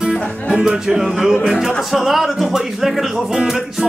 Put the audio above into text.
Omdat je een lul bent. Je had de salade toch wel iets lekkerder gevonden met iets van.